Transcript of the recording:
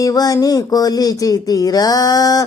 నీవని కొలిచితిరా.